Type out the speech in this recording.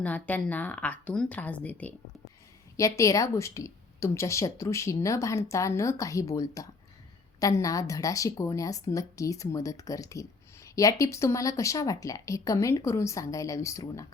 त्यांना आतून त्रास देते. या 13 गोष्टी तुमच्या शत्रूशी न भांडता, न काही बोलता त्यांना धडा शिकवण्यास नक्कीच मदत करतील. या टिप्स तुम्हाला कशा वाटल्या हे कमेंट करून सांगायला विसरू नका.